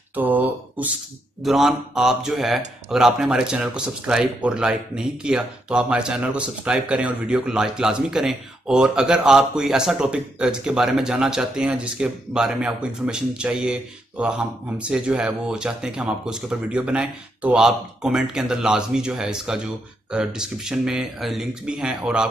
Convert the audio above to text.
तो उस दौरान आप जो है, अगर आपने हमारे चैनल को सब्सक्राइब और लाइक नहीं किया तो आप हमारे चैनल को सब्सक्राइब करें और वीडियो को लाइक लाजमी करें। और अगर आप कोई ऐसा टॉपिक जिसके बारे में जानना चाहते हैं, जिसके बारे में आपको इन्फॉर्मेशन चाहिए, तो हमसे जो है वो चाहते हैं कि हम आपको उसके ऊपर वीडियो बनाएं, तो आप कमेंट के अंदर लाजमी जो है इसका जो डिस्क्रिप्शन में लिंक्स भी हैं और आप।